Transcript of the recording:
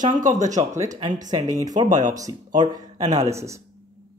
Chunk of the chocolate and sending it for biopsy or analysis.